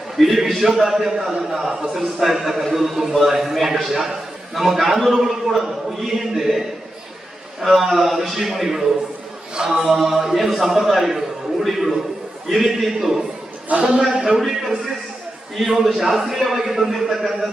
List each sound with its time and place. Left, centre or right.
0.2 s a man's voice: centre
9.6 s a man's voice: centre
9.8 s a man's voice: centre
13.7 s a man's voice: right
14.3 s a man's voice: centre